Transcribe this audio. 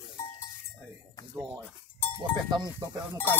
Aí, bora. Vou apertar muito não para ela não cair.